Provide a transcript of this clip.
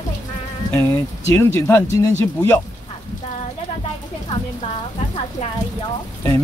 可以吗？哎，节能减碳，今天先不要。好的，要不要带一个现烤面包？刚烤起来而已哦。哎。